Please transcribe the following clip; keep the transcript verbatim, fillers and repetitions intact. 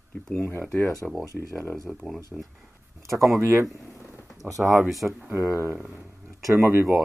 De brune her, det er så vores ishaler, der sidder på undersiden. Så kommer vi hjem, og så har vi så øh, tømmer vi vores.